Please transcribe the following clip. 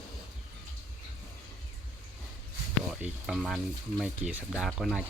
ก็อีกประมาณไม่กี่สัปดาห์ก็น่า